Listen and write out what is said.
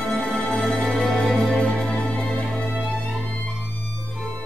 (no speech)